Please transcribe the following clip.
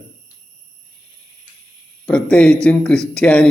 പ്രത്യേകിച്ചും ക്രിസ്ത്യാനി.